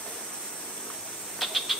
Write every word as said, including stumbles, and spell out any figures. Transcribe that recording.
(no speech)